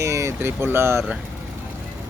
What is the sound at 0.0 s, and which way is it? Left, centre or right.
Speech, right.